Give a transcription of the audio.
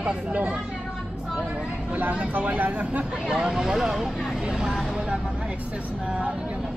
Tatlo. Ayan, oh. Wala nang kawala na. Wala nang wala, oh. Hindi na makakawala mga excess na ano dyan.